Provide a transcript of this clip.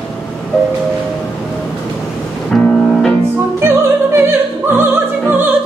Sognò la virtù magica.